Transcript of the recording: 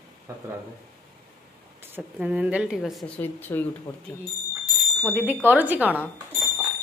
7ଟା। 7 ଦିନ ଦେଲେ ଠିକ୍ ଅଛି, ଶୋଇ ଶୋଇ ଉଠି ପଡ଼ିଥିବ। ମୋ ଦିଦି କରୁଛି କ'ଣ?